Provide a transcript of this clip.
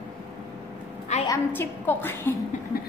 I am chief cook.